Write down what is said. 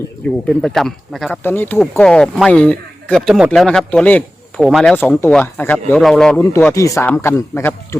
อยู่เป็นประจำนะครับ ตอนนี้ธูปก็ไม่เกือบจะหมดแล้วนะครับ ตัวเลขโผล่มาแล้ว 2 ตัวนะครับ เดี๋ยวเรารอลุ้นตัวที่ 3 กันนะครับจุด